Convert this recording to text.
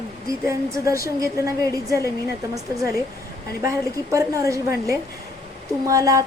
अगदी त्यांचं दर्शन घेतलं ना, वेडीच झाले मी, नतमस्तक झाले. आणि बाहेर आले की परत नवऱ्याशी भांडले, तुम्हाला.